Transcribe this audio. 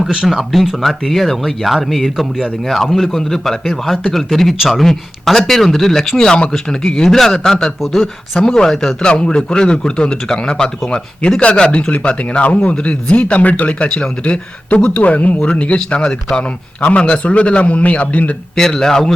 கிருஷ்ணன் அப்படின்னு சொன்னா தெரியாதவங்க யாருமே இருக்க முடியாதுங்க. அவங்களுக்கு வந்துட்டு பல பேர் வாழ்த்துக்கள் தெரிவிச்சாலும் பல பேர் வந்துட்டு லட்சுமி ராமகிருஷ்ணனுக்கு எதிராகத்தான் தற்போது சமூக வலைதளத்தில் அவங்களுடைய குரல்கள் கொடுத்து வந்துட்டு இருக்காங்கன்னா பாத்துக்கோங்க. எதுக்காக அப்படின்னு சொல்லி பாத்தீங்கன்னா, அவங்க வந்துட்டு ஜீ தமிழ் தொலைக்காட்சியில வந்துட்டு தொகுத்து வழங்கும் ஒரு நிகழ்ச்சி தாங்க அதுக்கு காரணம். ஆமாங்க, சொல்வதெல்லாம் உண்மை அப்படின்ற பேர்ல அவங்க